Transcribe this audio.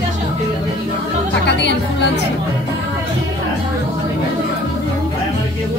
টাকা দিয়ে ফুল আনছি।